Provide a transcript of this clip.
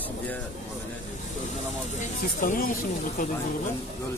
Diye muamele ediyor. Siz tanıyor musunuz bu kadın grubu? Böyle.